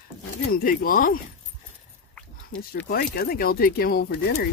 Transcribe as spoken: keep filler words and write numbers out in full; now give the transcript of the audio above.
That didn't take long. Mister Pike, I think I'll take him home for dinner.